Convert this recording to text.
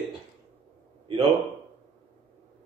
You know?